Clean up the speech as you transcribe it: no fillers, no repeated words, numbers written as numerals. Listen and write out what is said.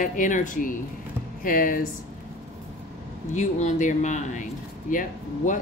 That energy has you on their mind. Yep. What